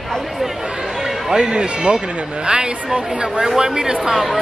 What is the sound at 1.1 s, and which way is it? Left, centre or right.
A woman's voice, centre.